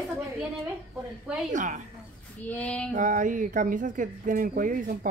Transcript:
Eso que tiene, ¿ves? Por el cuello. No. Bien. Hay camisas que tienen cuello y son pa'